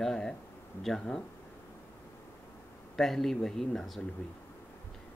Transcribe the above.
है जहाँ पहली वही नाज़िल हुई।